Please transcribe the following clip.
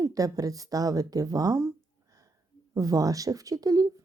Та представити вам ваших вчителів.